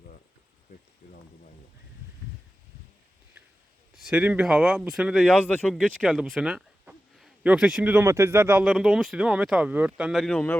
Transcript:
Pek randıman yok. Serin bir hava. Bu sene de yaz da çok geç geldi bu sene. Yoksa şimdi domatesler dallarında olmuştu değil mi Ahmet abi? Böğürtlenler yine olmaya